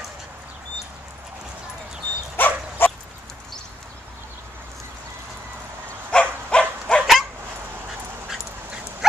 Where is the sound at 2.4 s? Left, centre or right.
Left.